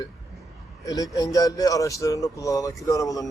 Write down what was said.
Engelli araçlarında kullanılan, akülü arabalarında.